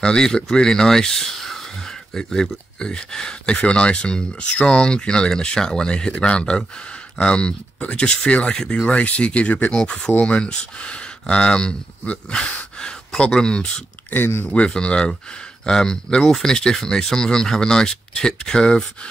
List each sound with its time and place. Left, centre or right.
0.0 s speech: left
12.3 s a sound: centre
13.3 s speech: centre
14.1 s speech: left
14.5 s speech: left